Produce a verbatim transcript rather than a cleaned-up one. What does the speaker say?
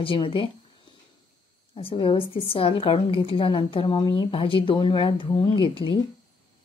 भाजीमध्ये. असं व्यवस्थित साल काढून घेतल्यानंतर मग मी भाजी दोन वेळा धुवून घेतली.